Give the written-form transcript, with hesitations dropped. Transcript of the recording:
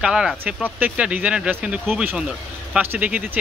Colour আছে। প্রত্যেকটা ডিজাইনের ড্রেস কিন্তু খুবই সুন্দর। ফার্স্টে দেখিয়ে দিচ্ছি।